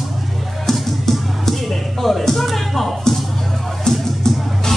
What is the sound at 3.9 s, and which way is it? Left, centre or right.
Music, centre.